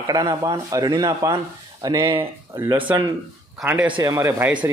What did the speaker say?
લાકડાના પાન, અરણીના પાન અને લસણ ખાંડે છે અમારે ભાઈશ્રી.